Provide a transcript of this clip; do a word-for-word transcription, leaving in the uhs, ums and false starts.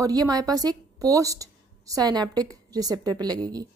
और ये हमारे पास एक post synaptic receptor पे लगेगी।